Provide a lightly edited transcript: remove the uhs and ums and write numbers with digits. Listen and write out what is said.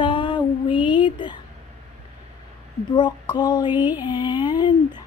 With broccoli and